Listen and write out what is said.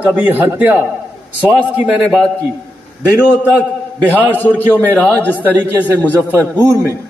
कभी हत्या, स्वास्थ्य की मैंने बात की, दिनों तक बिहार सुर्खियों में रहा जिस तरीके से मुजफ्फरपुर में।